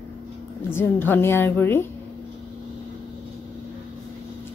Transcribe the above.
ধনিয়াৰ গুড়ি।